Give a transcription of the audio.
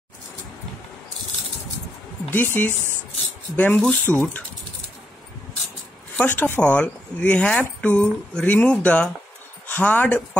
This is bamboo shoot. First of all, we have to remove the hard